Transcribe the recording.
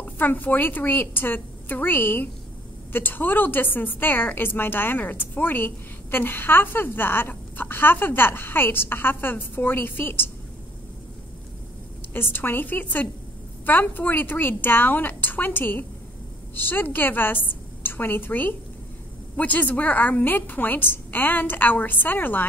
From 43 to 3, the total distance there is my diameter, it's 40. Then half of that height, half of 40 feet is 20 feet. So from 43 down 20 should give us 23, which is where our midpoint and our center line.